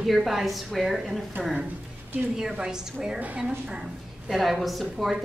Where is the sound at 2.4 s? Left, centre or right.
Centre.